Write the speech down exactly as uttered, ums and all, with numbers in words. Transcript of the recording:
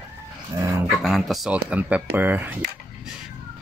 And butangan ta salt and pepper.